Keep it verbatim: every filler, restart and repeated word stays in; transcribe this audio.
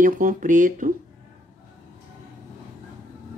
Com preto.